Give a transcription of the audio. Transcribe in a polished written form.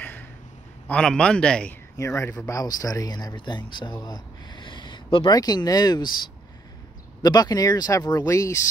On a Monday, getting ready for Bible study and everything. So, but breaking news, the Buccaneers have released